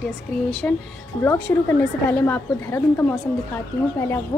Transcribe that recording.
Creation. Vlog शुरू करने से पहले मैं आपको देहरादून का मौसम दिखाती हूँ, पहले आप वो।